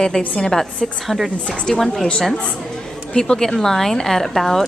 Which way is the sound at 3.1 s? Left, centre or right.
Centre.